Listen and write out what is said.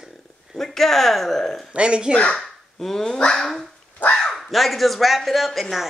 Look at her. Ain't it cute? Mm-hmm. Now I can just wrap it up at night.